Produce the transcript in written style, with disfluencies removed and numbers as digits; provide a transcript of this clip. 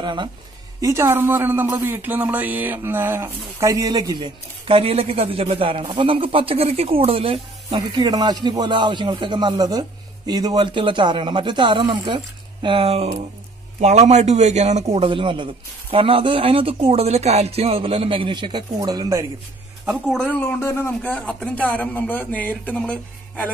ഈ ചാരം എന്ന് പറയുന്നത് നമ്മുടെ വീട്ടിൽ നമ്മൾ ഈ കരിയിലൊക്കെ ഇല്ലേ, കരിയിലൊക്കെ കത്തിച്ചിട്ടുള്ള ചാരാണ്. അപ്പൊ നമുക്ക് പച്ചക്കറിക്ക് കൂടുതൽ നമുക്ക് കീടനാശിനി പോലെ ആവശ്യങ്ങൾക്കൊക്കെ നല്ലത് ഇതുപോലത്തെയുള്ള ചാരമാണ്. മറ്റേ ചാരം നമുക്ക് വളമായിട്ട് ഉപയോഗിക്കാനാണ് കൂടുതൽ നല്ലത്. കാരണം അതിനകത്ത് കൂടുതൽ കാൽസ്യം അതുപോലെ തന്നെ മഗ്നീഷ്യം ഒക്കെ കൂടുതലുണ്ടായിരിക്കും. അപ്പൊ കൂടുതലുള്ളതുകൊണ്ട് തന്നെ നമുക്ക് അത്രയും ചാരം നമ്മൾ നേരിട്ട് നമ്മൾ